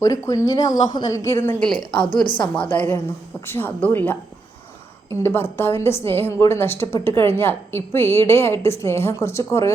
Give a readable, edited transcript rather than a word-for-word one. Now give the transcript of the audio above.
ഒരു കുഞ്ഞിനെ അള്ളാഹു നൽകിയിരുന്നെങ്കിൽ അതൊരു സമാധാനമായിരുന്നു. പക്ഷെ അതുമില്ല. എന്റെ ഭർത്താവിന്റെ സ്നേഹം കൂടി നഷ്ടപ്പെട്ട് കഴിഞ്ഞാൽ ഇപ്പോൾ ഈയിടെയായിട്ട് സ്നേഹം കുറച്ച് കുറയുമോ.